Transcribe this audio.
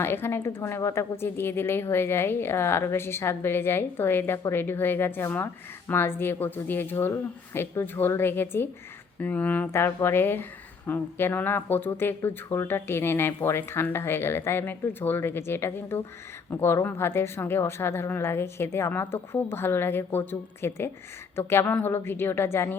এখানে একটু ধনে পাতা কুচি দিয়ে দিলেই হয়ে যায়, আরও বেশি স্বাদ বেড়ে যায়। তো এই দেখো রেডি হয়ে গেছে আমার মাছ দিয়ে কচু দিয়ে ঝোল। একটু ঝোল রেখেছি, তারপরে কেননা কচুতে একটু ঝোলটা টেনে নেয় পরে ঠান্ডা হয়ে গেলে, তাই আমি একটু ঝোল রেখেছি। এটা কিন্তু গরম ভাতের সঙ্গে অসাধারণ লাগে খেতে, আমার তো খুব ভালো লাগে কচু খেতে। তো কেমন হলো ভিডিওটা জানিও।